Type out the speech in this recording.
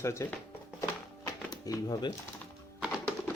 আছে এইভাবে।